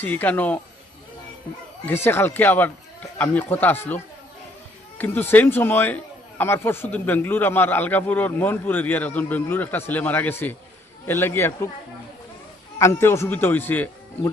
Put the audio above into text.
এখানে গেছে কালকে আবার আমি কথা আসলো, কিন্তু সেম সময় আমার পরশুদিন বেঙ্গলোর, আমার আলগাপুরের মোহনপুর এরিয়ার একজন বেঙ্গলোর একটা ছেলে মারা গেছে, এর লাগি একটু আনতে অসুবিধা হয়েছে।